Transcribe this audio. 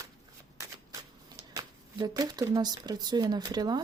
Для тих, хто в нас працює на фрілансі,